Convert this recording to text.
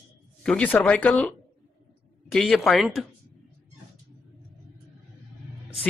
क्योंकि सर्वाइकल के ये पॉइंट।